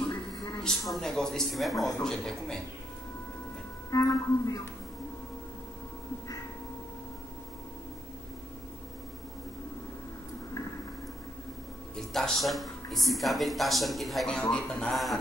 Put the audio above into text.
Ixi, o negócio, esse filme é bom, viu, gente? Recomendo. Ela comeu. Ele tá achando, esse cabo, ele tá achando que ele vai ganhar um dinheiro danado.